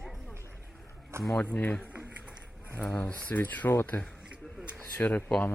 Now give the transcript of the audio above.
Модні світшоти з черепами.